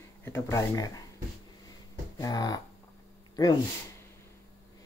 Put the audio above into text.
Ito primer. Kaya, yun.